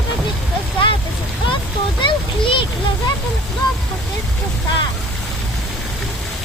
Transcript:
Підписатися. Просто один клік, нажати на кнопку підписати.